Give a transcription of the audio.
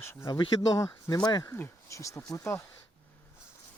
А вихідного немає? Ні, чисто плита.